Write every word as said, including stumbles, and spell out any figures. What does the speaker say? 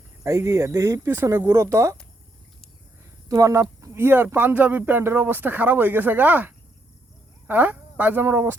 এই গিয়া দেখি পিছনে ঘুরো তো, তোমার না ইয়ার পাঞ্জাবি প্যান্টের অবস্থা খারাপ হয়ে গেছে গা। হ্যাঁ, পায়জামার অবস্থা।